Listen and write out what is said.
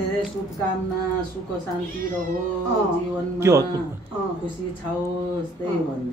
धेरै शुभकामना, सुख शान्ति रहोस् जीवनमा, के हो? खुसी छाओस्, त्यही भन्दै।